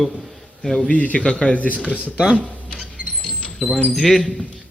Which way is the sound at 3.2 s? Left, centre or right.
Left.